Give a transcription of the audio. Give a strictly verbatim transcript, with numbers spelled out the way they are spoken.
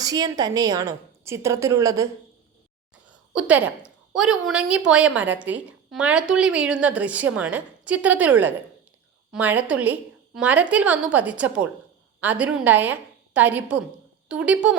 ആശയം തന്നെയാണോ ചിത്രത്തിലുള്ളത്? ഉത്തരം: ഒരു ഉണങ്ങിപ്പോയ മരത്തിൽ മഴത്തുള്ളി വീഴുന്ന ദൃശ്യമാണ് ചിത്രത്തിലുള്ളത്. മഴത്തുള്ളി മരത്തിൽ വന്നു പതിച്ചപ്പോൾ അതിനുണ്ടായ തരിപ്പും തുടിപ്പും.